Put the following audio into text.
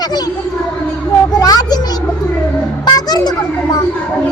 പറ്റി, ലോകരാജ്യങ്ങളെ പറ്റി പകർന്നു കൊടുക്കുന്ന.